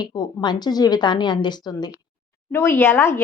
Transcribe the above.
నీకు మంచి జీవితాన్ని అందిస్తుంది. నువ్వు ఎలా